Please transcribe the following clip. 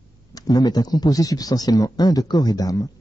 L'homme est un composé substantiellement un de corps et d'âme.